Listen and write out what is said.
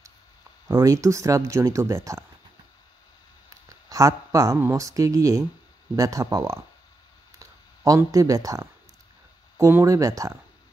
ঋতুস্রাবজনিত ব্যথা, হাত পা মচকে গিয়ে ব্যথা পাওয়া, অন্তে ব্যথা, কোমরে ব্যথা।